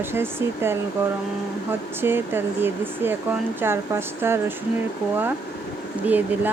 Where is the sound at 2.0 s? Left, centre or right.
Centre.